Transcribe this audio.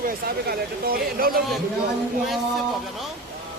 ရဲ့စားဘက်ကလည်းတော်တော်လေးအလုံးလုံးတယ်လို့ပြော ပွဲစစ်ပါဗျာနော်။